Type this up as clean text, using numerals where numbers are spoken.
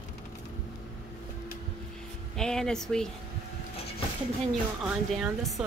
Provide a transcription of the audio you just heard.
And as we continue on down this